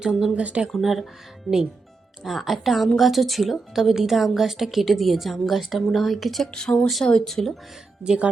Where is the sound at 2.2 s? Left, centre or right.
Centre.